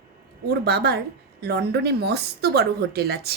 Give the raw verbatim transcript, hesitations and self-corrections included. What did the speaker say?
ওর বাবার লন্ডনে মস্ত বড় হোটেল আছে।